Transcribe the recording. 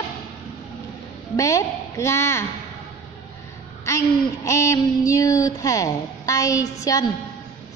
Bếp ga. Anh em như thể tay chân.